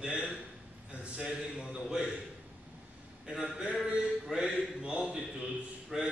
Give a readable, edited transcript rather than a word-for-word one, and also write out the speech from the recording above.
Them and set him on the way. And a very great multitude spread.